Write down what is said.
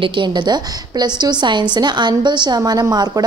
എടുക്കേണ്ടത്. +2 സയൻസിന് 50% മാർക്കോടെ.